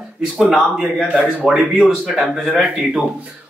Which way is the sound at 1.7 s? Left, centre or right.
Centre.